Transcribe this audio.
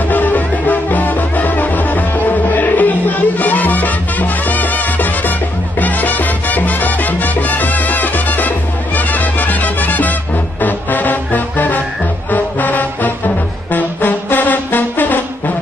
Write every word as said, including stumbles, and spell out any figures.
(no speech)